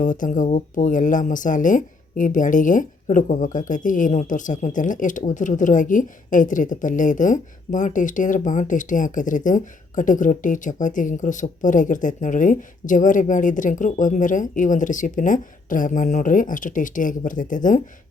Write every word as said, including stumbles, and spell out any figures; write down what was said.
ತಂಗ ಉಪ್ಪು ಎಲ್ಲ ಮಸಾಲೆ ಈ ಬ್ಯಾಳಿಗೆ ಹಿಡ್ಕೋಬೇಕಾಕೈತಿ. ಏನು ತೋರ್ಸಾಕುಂತೆಲ್ಲ ಎಷ್ಟು ಉದುರು ಉದುರಾಗಿ ಐತ್ರಿ ಇದು ಪಲ್ಯ. ಇದು ಭಾಳ ಟೇಸ್ಟಿ ಅಂದ್ರೆ ಭಾಳ ಟೇಸ್ಟಿ ಆಕೈತ್ರಿ ಇದು. ಕಟಕ್ ರೊಟ್ಟಿ ಚಪಾತಿ ಅಂಕರು ಸೂಪರ್ ಆಗಿರ್ತೈತೆ ನೋಡ್ರಿ. ಜವಾರಿ ಬ್ಯಾಳಿ ಇದ್ರೆ ಅಂಕರು ಒಮ್ಮೆರ ಈ ಒಂದು ರೆಸಿಪಿನ ಟ್ರೈ ಮಾಡಿ ನೋಡ್ರಿ, ಅಷ್ಟು ಟೇಸ್ಟಿಯಾಗಿ ಬರ್ತೈತೆ ಅದು.